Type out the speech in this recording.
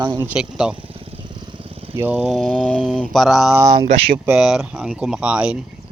Ng insekto. Yung parang grasshopper ang kumakain.